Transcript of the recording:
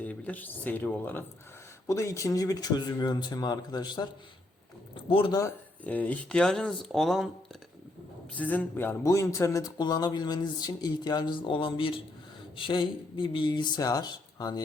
Seri olarak. Bu da ikinci bir çözüm yöntemi arkadaşlar. Burada ihtiyacınız olan sizin, yani bu interneti kullanabilmeniz için ihtiyacınız olan bir şey bir bilgisayar. Hani.